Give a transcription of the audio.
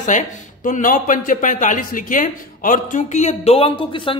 है तो 9 पंचे 45 लिखिए। और चूंकि ये दो अंकों की संख्या।